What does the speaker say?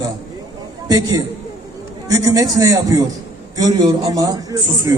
Peki hükümet ne yapıyor? Görüyor ama susuyor.